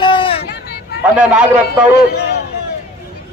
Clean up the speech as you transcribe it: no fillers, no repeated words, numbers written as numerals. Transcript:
ಮೊನ್ನೆ ನಾಗರತ್ನವರು.